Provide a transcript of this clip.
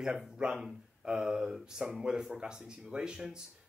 We have run some weather forecasting simulations.